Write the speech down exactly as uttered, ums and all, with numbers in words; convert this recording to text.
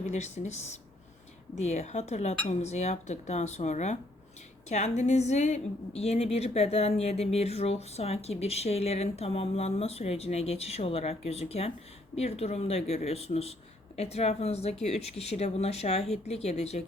Bilirsiniz diye hatırlatmamızı yaptıktan sonra kendinizi yeni bir beden, yeni bir ruh, sanki bir şeylerin tamamlanma sürecine geçiş olarak gözüken bir durumda görüyorsunuz. Etrafınızdaki üç kişi de buna şahitlik edecek.